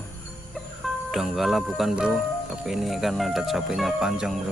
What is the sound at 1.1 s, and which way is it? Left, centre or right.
Speech, centre.